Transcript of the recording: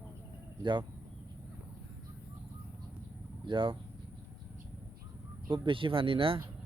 যাও যাও, খুব বেশি পানি না।